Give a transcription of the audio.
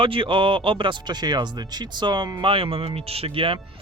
Chodzi o obraz w czasie jazdy. Ci, co mają MMI 3G,